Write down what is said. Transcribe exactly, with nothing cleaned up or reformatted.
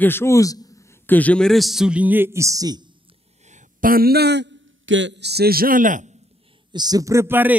Chose que j'aimerais souligner ici. Pendant que ces gens-là se préparaient.